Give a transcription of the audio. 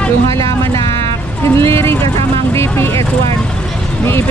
Yung halaman na clearing kasama ang DPS1, DEP.